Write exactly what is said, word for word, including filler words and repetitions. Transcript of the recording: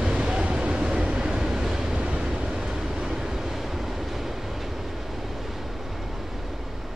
(no speech)